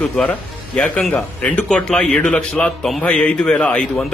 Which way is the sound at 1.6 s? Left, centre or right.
Centre.